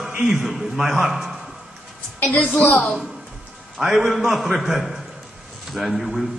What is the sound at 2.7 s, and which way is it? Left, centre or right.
Speech, centre.